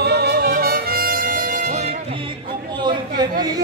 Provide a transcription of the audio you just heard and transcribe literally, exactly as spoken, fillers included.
Soy tico porque.